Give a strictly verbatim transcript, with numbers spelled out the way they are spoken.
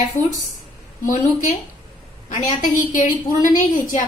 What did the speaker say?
Fruits, मनुके. आणि आता ही केळी पूर्ण नाही घ्यायची.